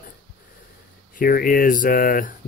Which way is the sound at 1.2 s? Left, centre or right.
Left.